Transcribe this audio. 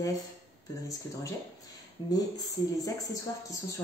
Peu de risque de rejet, mais c'est les accessoires qui sont sur